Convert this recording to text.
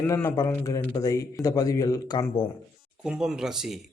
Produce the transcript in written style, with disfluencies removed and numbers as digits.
என்னென்ன பலன்கள் என்பதை இந்த பதிவில் காண்போம். கும்பம் ராசி.